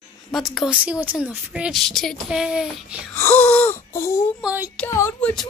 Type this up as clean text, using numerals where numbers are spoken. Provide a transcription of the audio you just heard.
About to go see what's in the fridge today. Oh my god, which